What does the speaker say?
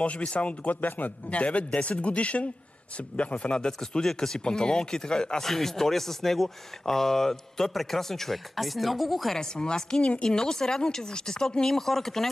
Може би само когато бях на 9-10 годишен, бяхме в една детска студия, къси панталонки, така. Аз имам история с него. Той е прекрасен човек. Аз много го харесвам, Ласкин, и много се радвам, че в обществото ни има хора като него.